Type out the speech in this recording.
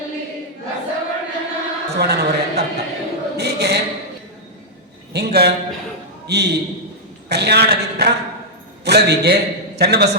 ಬಸವಣ್ಣನವರೇ ಅಂತ ಅರ್ಥ. ಹೀಗೆ ಹಿಂಗ ಈ ಕಲ್ಯಾಣದಿಂದ ಉಳವಿಗೆ ಚನ್ನಬಸವ.